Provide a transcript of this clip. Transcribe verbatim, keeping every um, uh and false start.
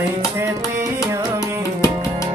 ছেতি আমি।